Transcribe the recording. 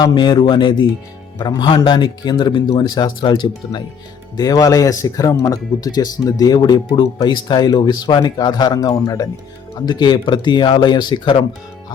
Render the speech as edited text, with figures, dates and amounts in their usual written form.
మేరు అనేది బ్రహ్మాండానికి కేంద్ర బిందువు అని శాస్త్రాలు చెబుతున్నాయి. దేవాలయ శిఖరం మనకు గుర్తు చేస్తుంది దేవుడు ఎప్పుడూ పై స్థాయిలో విశ్వానికి ఆధారంగా ఉన్నాడని. అందుకే ప్రతి ఆలయ శిఖరం.